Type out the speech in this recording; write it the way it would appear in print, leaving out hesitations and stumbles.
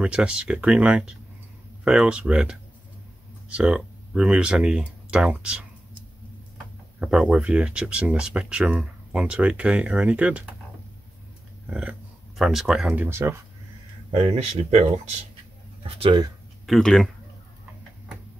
Test, get green light, fails, red. So removes any doubt about whether your chips in the Spectrum 128K are any good. Find this quite handy myself. I initially built, after Googling